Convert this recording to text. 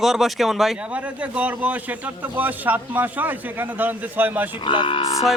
গড় বয়স কেমন ভাই? এবারে যে গড় বয়স, সেটার তো বয়স 7 মাস হয়, সেখানে ধরেন যে 6 মাসই প্লাস। 6।